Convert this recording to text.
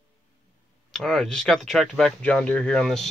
All right, just got the tractor back from John Deere here on this